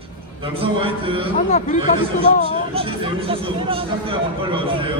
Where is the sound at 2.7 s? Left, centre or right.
Centre.